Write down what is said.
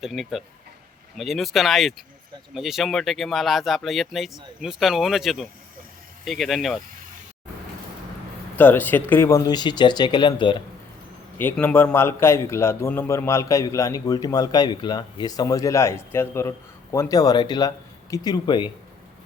तरी निघतात. म्हणजे नुकसान आहेच. म्हणजे 100% माल आज आपला येत नाहीच, नुकसान होऊनच येतो. ठीक आहे, धन्यवाद. तर शेतकरी बंधूंशी चर्चा केल्यानंतर एक नंबर माल काय विकला, दोन नंबर माल काय विकला आणि गोल्टी माल काय विकला हे समजलेलं आहेच. त्याचबरोबर कोणत्या व्हरायटीला किती रुपये.